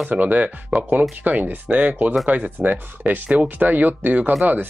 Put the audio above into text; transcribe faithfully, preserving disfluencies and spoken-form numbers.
ますので、まあ、この機会にですね、口座開設ね、しておきたいよっていう方はです。